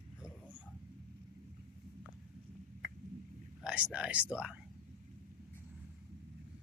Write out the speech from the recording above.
Ayos na ayos to ah.